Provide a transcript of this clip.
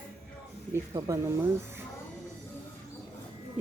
Bir kabanımız.